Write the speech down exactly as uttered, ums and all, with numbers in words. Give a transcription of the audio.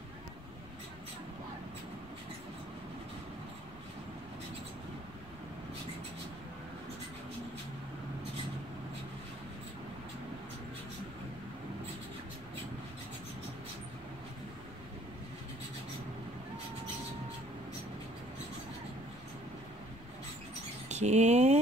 Okay.